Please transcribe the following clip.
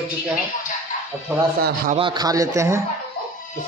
चुके हैं, अब थोड़ा सा हवा खा लेते हैं।